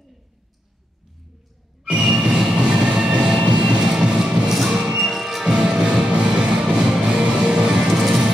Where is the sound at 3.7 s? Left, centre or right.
Right.